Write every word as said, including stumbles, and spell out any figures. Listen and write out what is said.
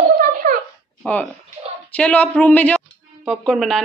और चलो आप रूम में जाओ, पॉपकॉर्न बनाने।